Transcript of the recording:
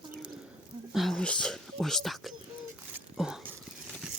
А ось так. О.